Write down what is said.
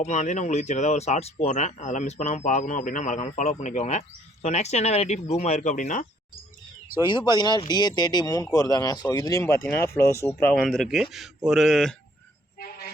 Open ஆனதே நான் உங்களுக்கு சின்னதாக ஒரு ஷார்ட்ஸ் போடுறேன். அதெல்லாம் மிஸ் பண்ணாமல் பார்க்கணும் அப்படின்னா மறக்காமல் ஃபாலோ பண்ணிக்கோங்க. ஸோ நெக்ஸ்ட் என்ன வெரைட்டி ப்ளூமாக இருக்குது அப்படின்னா, ஸோ இது பார்த்தீங்கன்னா DA 30 Moon core தாங்க. ஸோ இதுலேயும் பார்த்தீங்கன்னா ஃப்ளவர் சூப்பராக வந்திருக்கு. ஒரு.